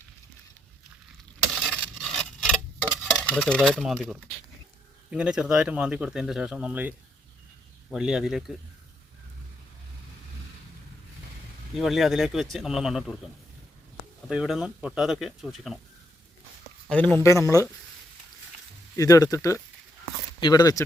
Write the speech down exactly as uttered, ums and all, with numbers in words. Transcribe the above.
ഇവിടെ ചെറുതായിട്ട് മാന്തി കൊടുക്കും. ഇങ്ങനെ ചെറുതായിട്ട് മാന്തി കൊടുത്തതിന്റെ ശേഷം നമ്മൾ ഈ വള്ളി അതിലേക്ക് ഈ വള്ളി അതിലേക്ക് വെച്ച് നമ്മൾ മണ്ണിട്ട് കൊടുക്കണം. അപ്പോൾ ഇവിടെ ഒന്നും പൊട്ടാതൊക്കെ സൂക്ഷിക്കണം. അതിന് മുമ്പേ നമ്മൾ ഇതെടുത്തിട്ട് ഇവിടെ വെച്ചിട്ട്.